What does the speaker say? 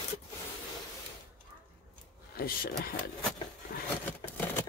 I should have had.